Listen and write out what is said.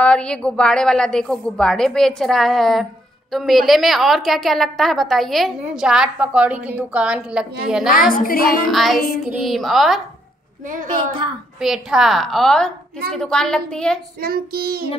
और ये गुब्बारे वाला देखो गुब्बारे बेच रहा है। तो मेले में और क्या क्या लगता है बताइए? चाट पकौड़ी की दुकान की लगती है ना, आइसक्रीम और पेठा। पेठा। और किसकी दुकान लगती है? नमकीन।